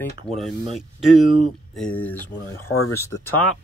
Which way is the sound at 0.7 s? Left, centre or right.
Centre.